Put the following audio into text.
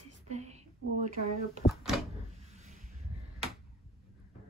This is the wardrobe.